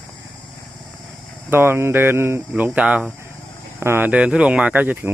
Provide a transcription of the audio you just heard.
ตอนเดินหลวงตา เดินธุดงค์มาใกล้จะถึง